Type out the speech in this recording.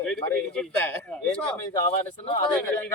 మరి వేదిక మీదకి ఆహ్వానిస్తున్నాం. అదేవిధంగా.